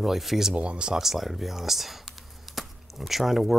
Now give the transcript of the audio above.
Really feasible on the Sockslider, to be honest. I'm trying to work.